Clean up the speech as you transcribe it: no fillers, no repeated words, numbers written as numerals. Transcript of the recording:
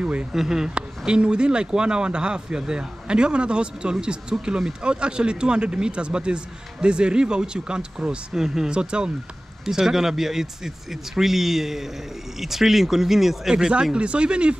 Freeway. In within like 1 hour and a half, you're there. And you have another hospital which is 2 kilometers, oh, actually 200 meters, but there's a river which you can't cross. So tell me. So it's gonna be it's really inconvenience everything. Exactly. So even if